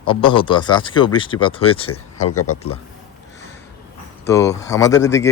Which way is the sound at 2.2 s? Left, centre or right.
Left.